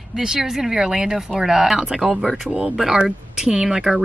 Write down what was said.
This year was gonna be Orlando, Florida. Now it's like all virtual, but our team, like our